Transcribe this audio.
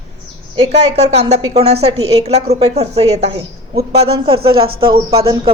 एका एकर कांदा पिकवण्यासाठी 1 लाख रुपये खर्च येत आहे. उत्पादन खर्च जास्त, उत्पादन कमी.